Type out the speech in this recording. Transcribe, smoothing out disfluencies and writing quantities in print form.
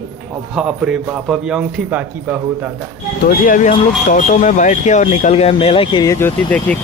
और बाप रे बाप, अभी अंगूठी बाकी बा हो दादा। तो जी अभी हम लोग ऑटो में बैठ के और निकल गए मेला के लिए। ज्योति देखिए।